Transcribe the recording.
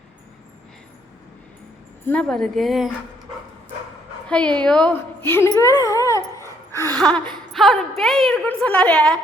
என்ன பாருக்கு? ஐயோ, எனக்கு வேற அவர் பேய் இருக்குன்னு சொன்னாரே.